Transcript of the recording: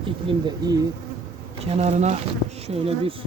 İklim de iyi. Kenarına şöyle bir